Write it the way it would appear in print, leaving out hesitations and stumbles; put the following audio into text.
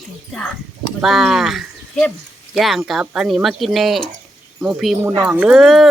ปลา เข้ม ย่างกับอันนี้มากินในหมู่พี่หมู่น้องเด้อ